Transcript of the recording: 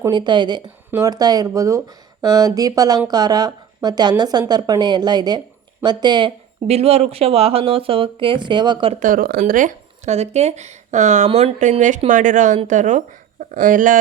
ಕುಣಿತಾ ಇದೆ, ನೋಡ್ತಾ ಇರ್ಬೋದು. ದೀಪಾಲಂಕಾರ ಮತ್ತು ಅನ್ನ ಸಂತರ್ಪಣೆ ಎಲ್ಲ ಇದೆ. ಮತ್ತು ಬಿಲ್ವ ವೃಕ್ಷ ವಾಹನೋತ್ಸವಕ್ಕೆ ಸೇವಾಕರ್ತರು ಅಂದರೆ ಅದಕ್ಕೆ ಅಮೌಂಟ್ ಇನ್ವೆಸ್ಟ್ ಮಾಡಿರೋ ಅಂಥವ್ರು ಎಲ್ಲ.